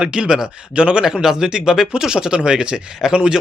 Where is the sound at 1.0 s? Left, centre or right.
Centre.